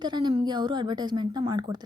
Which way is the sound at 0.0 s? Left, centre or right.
Centre.